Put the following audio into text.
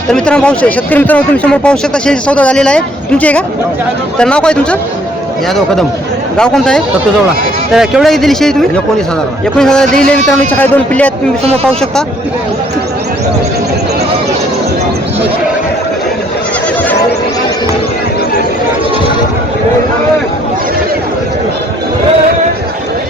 तर मित्रांनो, शेतकरी मित्रांनो, तुम्ही समोर पाहू शकता, शेळीचा सौदा झालेला आहे. तुमची आहे का? तर नाव काय तुमचं? यादव कदम. गाव कोणतं आहे? तत्वजवळा. तर केवढ्या दिली शेळी तुम्ही? 19,000. 19,000 दिली आहे मित्रांनो. हिच्या खाली दोन पिल्ले आहेत, तुम्ही समोर पाहू शकता.